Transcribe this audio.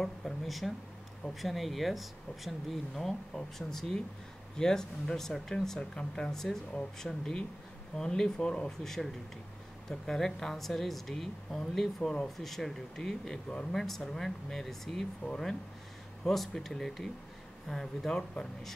Permission? Option A, yes. Option B, no. Option C, yes, under certain circumstances. Option D, only for official duty. The correct answer is D, only for official duty. A government servant may receive foreign hospitality without permission.